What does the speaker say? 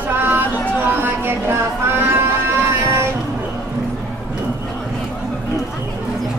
道を開けください。